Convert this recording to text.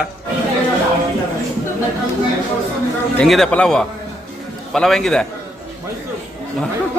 ಹೆಂಗಿದೆ ಪಲಾವು? ಪಲಾವ್ ಹೆಂಗಿದೆ?